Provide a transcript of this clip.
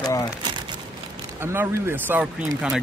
Try. I'm not really a sour cream kind of